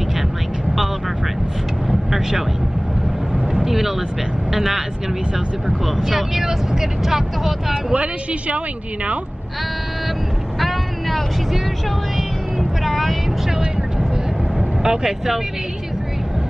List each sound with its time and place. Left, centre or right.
1.9 s vehicle: centre
3.6 s speech: centre
6.0 s speech: centre
7.9 s speech: right
10.6 s vehicle: centre
12.9 s speech: centre
14.8 s speech: right